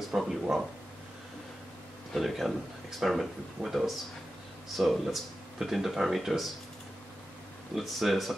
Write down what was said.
Is probably wrong. Then you can experiment with those. So let's put in the parameters. Let's set